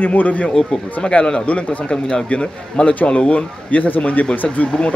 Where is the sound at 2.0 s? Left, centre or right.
Left.